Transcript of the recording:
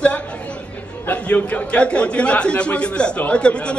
Step. You'll get, we'll do that and then we're going to stop. Okay, we're going